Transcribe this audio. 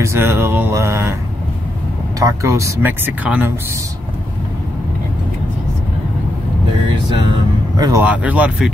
There's a little Tacos Mexicanos. There's a lot. There's a lot of food.